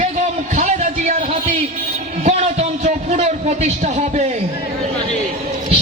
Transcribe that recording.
বেগম খালেদা জিয়ার হাতে গণতন্ত্র পুনর্প্রতিষ্ঠা হবে।